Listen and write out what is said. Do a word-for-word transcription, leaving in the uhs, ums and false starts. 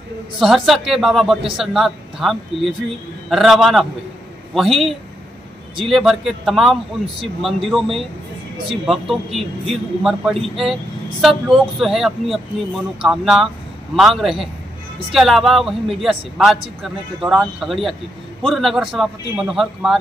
सहरसा के बाबा बटेश्वर नाथ धाम के लिए भी रवाना हुए। वहीं जिले भर के तमाम उन शिव मंदिरों में शिव भक्तों की भीड़ उमड़ पड़ी है। सब लोग जो है अपनी अपनी मनोकामना मांग रहे हैं। इसके अलावा वहीं मीडिया से बातचीत करने के दौरान खगड़िया के पूर्व नगर सभापति मनोहर कुमार।